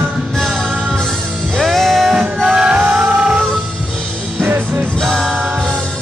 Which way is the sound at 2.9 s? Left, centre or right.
Right.